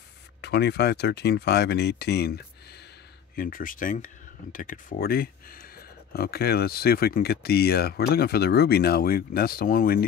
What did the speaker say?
25, 13, 5, and 18. Interesting. On ticket 40. Okay, let's see if we can get the, we're looking for the ruby now. That's the one we